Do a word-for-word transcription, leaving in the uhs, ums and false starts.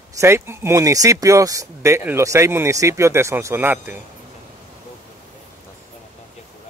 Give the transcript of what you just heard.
Seis municipios de los seis municipios de Sonsonate.